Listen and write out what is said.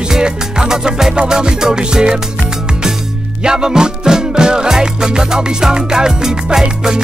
Aan wat zo'n pijp al wel niet produceert. Ja, we moeten begrijpen dat al die stank uit die pijpen.